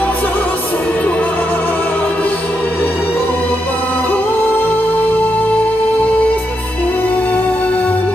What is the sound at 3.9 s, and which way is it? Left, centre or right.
Music, left.